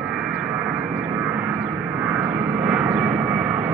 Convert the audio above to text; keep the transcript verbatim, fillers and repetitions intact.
(no speech)